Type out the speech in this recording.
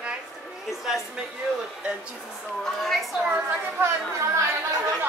It's nice to meet you and Jesus. Hey, Soros, I can hug you. Don't mind. I know you don't know.